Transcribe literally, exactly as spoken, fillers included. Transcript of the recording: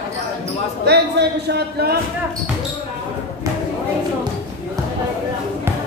ten second shot clock.